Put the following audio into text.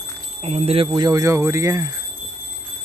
मंदिर में पूजा वूजा हो रही है।